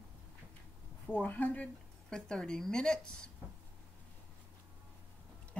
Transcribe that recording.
400 for 30 minutes.